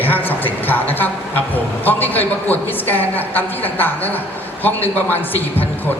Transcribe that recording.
ห้างสรรพสินค้านะครับ ครับผม ห้องที่เคยประกวดมิสแกรนด์อะตามที่ต่างๆนั่นแหละห้องหนึ่งประมาณ 4,000 คน